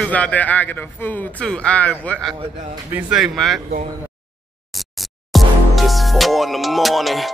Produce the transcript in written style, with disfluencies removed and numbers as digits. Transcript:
Was out there arguing the food too. All right, boy. Be safe, man. It's 4 in the morning.